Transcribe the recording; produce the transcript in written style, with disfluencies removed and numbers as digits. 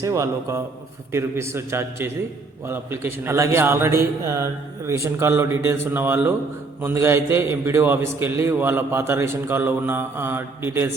వాళ్ళు ఒక 50 rupees charge చేసి వాళ్ళ అప్లికేషన్. అలాగే ఆల్రెడీ రేషన్ కార్డులో డీటెయిల్స్ ఉన్న వాళ్ళు ముందుగా అయితే ఎంపీడీఓ ఆఫీస్కి వెళ్ళి వాళ్ళ పాత రేషన్ కార్డులో ఉన్న డీటెయిల్స్.